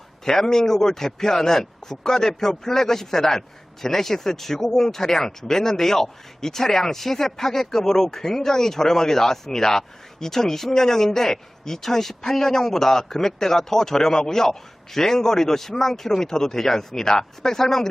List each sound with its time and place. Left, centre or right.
0.3 s speech: centre